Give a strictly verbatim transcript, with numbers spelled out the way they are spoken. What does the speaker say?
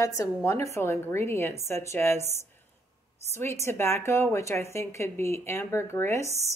Got some wonderful ingredients such as sweet tobacco, which I think could be ambergris.